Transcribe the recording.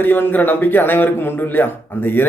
பெரியவன்கிற நம்பிக்கை அனைவருக்கும் உண்டு இல்லையா? அந்த.